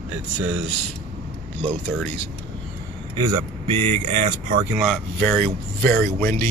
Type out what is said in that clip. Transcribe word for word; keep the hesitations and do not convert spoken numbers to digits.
It says low thirties. It is a big ass parking lot. Very, very windy.